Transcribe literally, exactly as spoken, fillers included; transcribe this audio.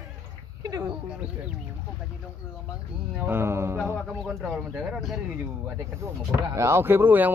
Aduh. Hmm. Kamu kontrol mendengar kan ju ada kedua mau pegang. Ya, oke bro, yang.